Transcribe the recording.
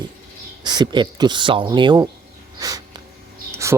11.2 นิ้ว